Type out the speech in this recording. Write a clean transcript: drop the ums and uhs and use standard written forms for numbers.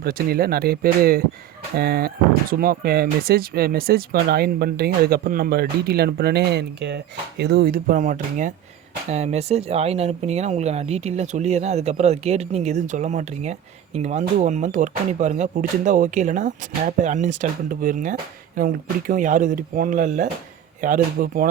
பிரச்சனை இல்லை. நிறைய பேர் சும்மா மெசேஜ் பண்ண ஆயின் பண்ணுறீங்க, அதுக்கப்புறம் நம்ம டீட்டெயில் அனுப்புனோடனே நீங்கள் எதுவும் இது பண்ண மாட்டீங்க. மெசேஜ் ஆயின் அனுப்புனீங்கன்னா உங்களுக்கு நான் டீட்டெயிலாம் சொல்லிடுறேன். அதுக்கப்புறம் அதை கேட்டுட்டு நீங்கள் எதுவும் சொல்ல மாட்டீங்க. நீங்கள் வந்து 1 மந்த் ஒர்க் பண்ணி பாருங்கள், பிடிச்சிருந்தா ஓகே, இல்லைனா ஆப்பை அன்இன்ஸ்டால் பண்ணிட்டு போயிருங்க. ஏன்னா உங்களுக்கு பிடிக்கும். யாரும் இது வரைக்கும் போனலாம் இல்லை, யாரும் இது போன.